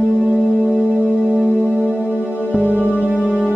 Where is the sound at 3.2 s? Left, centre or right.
Centre.